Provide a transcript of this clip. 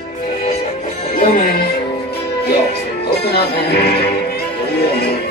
Yo, man. Yo. Open up, man. What do you want, man?